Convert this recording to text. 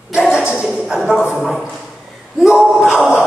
Get that at the back of your mind. No power.